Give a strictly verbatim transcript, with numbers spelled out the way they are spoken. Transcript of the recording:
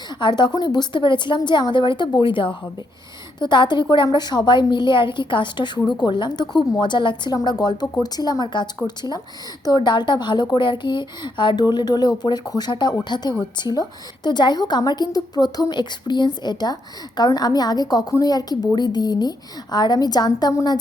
আর তখনই বুঝতে পেরেছিলাম যে আমাদের বাড়িতে বড়ি দেওয়া হবে। তো তাড়াতাড়ি করে আমরা সবাই মিলে আর কি কাজটা শুরু করলাম। তো খুব মজা লাগছিলো, আমরা গল্প করছিলাম আর কাজ করছিলাম। তো ডালটা ভালো করে আর কি ডলে ডলে ওপরের খোসাটা ওঠাতে হচ্ছিল। তো যাই হোক, আমার কিন্তু প্রথম এক্সপিরিয়েন্স এটা, কারণ আমি আগে কখনোই আর কি বড়ি দিইনি আর আমি জানতামও না।